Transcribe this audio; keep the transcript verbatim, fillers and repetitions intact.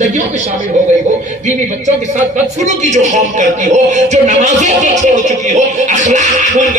में शामिल हो गई हो, बीवी बच्चों के साथ बदसलूकी जो कौम करती हो, जो नमाजों को छोड़ चुकी हो, अखलाक भूल।